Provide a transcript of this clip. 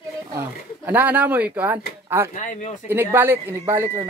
Oh. Ana mo ikuan. Ah, inigbalik lang.